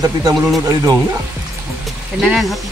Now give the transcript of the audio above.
Dapita mulunod ani dong na. Kananan.